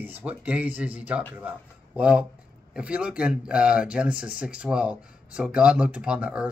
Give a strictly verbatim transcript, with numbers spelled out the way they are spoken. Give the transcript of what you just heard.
What days is he talking about? Well, if you look in uh, Genesis six twelve, so God looked upon the earth.